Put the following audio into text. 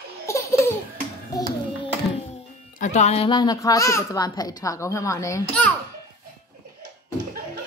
A ta ne la na kha chi pa ban phai tha ko he ma ne.